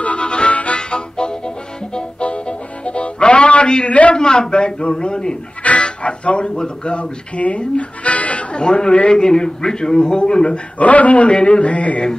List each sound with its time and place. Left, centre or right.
0.0 s harmonica: left
0.7 s music: left
3.6 s a man's voice: left
5.6 s music: left
6.0 s music: left
6.5 s speech: left
6.9 s speech: left
8.5 s speech: left
10.8 s a man's voice: left
11.3 s a man's voice: left
11.6 s a man's voice: left